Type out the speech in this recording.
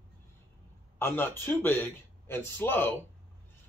I'm not too big and slow.